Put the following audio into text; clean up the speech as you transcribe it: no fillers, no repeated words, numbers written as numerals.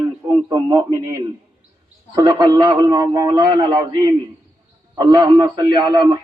কুনতুম মুমিনিন। সাদাকাল্লাহুল মাওলানা আল-আযীম। আল্লাহুম্মা সাল্লি আলা।